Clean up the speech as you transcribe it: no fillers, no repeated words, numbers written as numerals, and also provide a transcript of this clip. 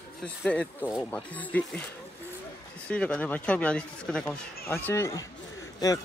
そして、まあ、手すりとかね、まあ、興味ある人少ないかもしれない。あ、ちなみに、